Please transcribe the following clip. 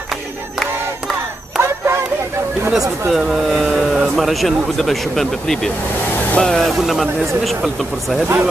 بمناسبة مهرجان الأدباء الشبان بقليبيا، ما قلنا ما لازمناش نفلتوا الفرصة هذه.